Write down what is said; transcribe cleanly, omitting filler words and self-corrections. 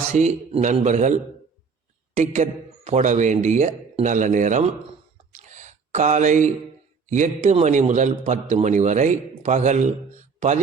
ராசி நண்பர்கள் டிக்கெட் போட வேண்டிய நல்ல நேரம் காலை 8 மணி முதல் 10 மணி வரை, பகல்.